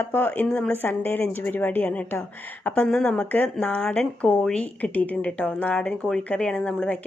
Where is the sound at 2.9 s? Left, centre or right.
Centre.